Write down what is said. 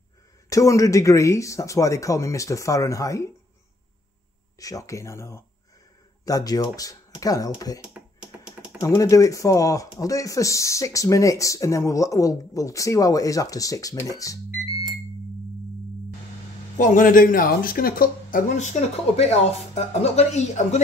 200 degrees, that's why they call me Mr. Fahrenheit. Shocking, I know. Dad jokes, I can't help it. I'm going to do it for, I'll do it for 6 minutes, and then we'll see how it is after 6 minutes. What I'm going to do now, I'm just going to cut a bit off. I'm not going to eat, I'm going to